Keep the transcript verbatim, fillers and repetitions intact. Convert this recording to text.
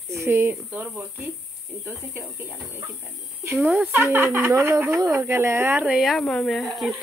Sí. Estorbo aquí. Entonces creo que ya lo voy a quitar. No, sí, no lo dudo que le agarre ya, mami, aquí.